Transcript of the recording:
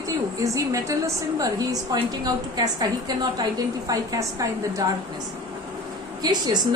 You? Is he Metellus Cimber? He is pointing out to Casca. He cannot identify Casca in the darkness. Cassius,